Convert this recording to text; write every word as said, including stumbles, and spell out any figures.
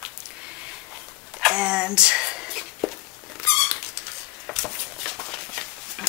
And